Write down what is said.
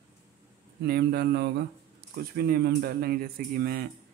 Name डालना होगा, कुछ भी नेम हम डाल लेंगे, जैसे कि मैं।